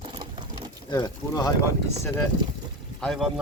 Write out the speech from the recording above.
Evet, bunu hayvan içse de hayvanlar.